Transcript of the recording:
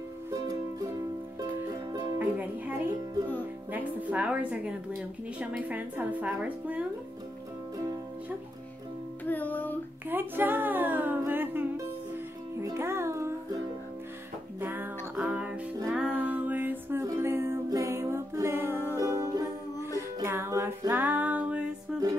Are you ready, Hattie? Next, the flowers are going to bloom. Can you show my friends how the flowers bloom? Show me. Bloom. Good job. Here we go. Now our flowers will bloom, they will bloom. Now our flowers will bloom.